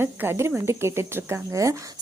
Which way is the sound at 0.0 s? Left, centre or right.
Right.